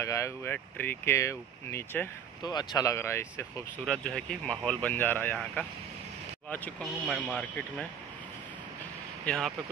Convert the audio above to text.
लगाए हुए हैं ट्री के नीचे, तो अच्छा लग रहा है, इससे खूबसूरत जो है कि माहौल बन जा रहा है यहाँ का। आ चुका हूँ मैं मार्केट में, यहाँ पे।